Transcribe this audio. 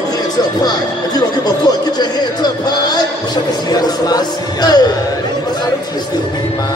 Hands up high. If you don't give a fuck, get your hands up high. Hey.